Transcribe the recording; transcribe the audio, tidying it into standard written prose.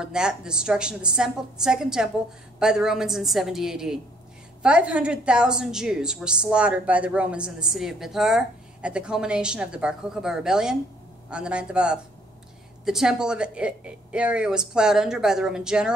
Than that, the destruction of the Second Temple by the Romans in 70 AD. 500,000 Jews were slaughtered by the Romans in the city of Bethar at the culmination of the Bar Kokhba Rebellion on the 9th of Av. The temple area was plowed under by the Roman general.